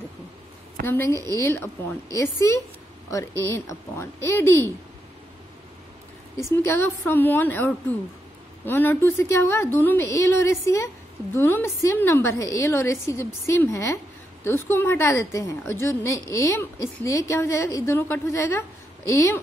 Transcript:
देखो हम लेंगे L upon AC और N upon AD। इसमें क्या होगा, फ्रॉम 1 और 2, 1 और 2 से क्या हुआ, दोनों में एल और AC है, तो दोनों में सेम नंबर है, एल और AC जब सेम है तो उसको हम हटा देते हैं, और जो एम, इसलिए क्या हो जाएगा, ये दोनों कट हो जाएगा, एम।